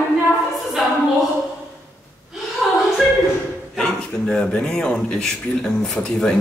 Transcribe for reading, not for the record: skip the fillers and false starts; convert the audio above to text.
Nervenzusammenbruch. Hey, ich bin der Benny und ich spiele im Fateva.